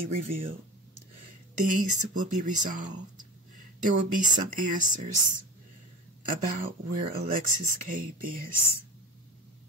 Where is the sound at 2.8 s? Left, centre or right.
Right.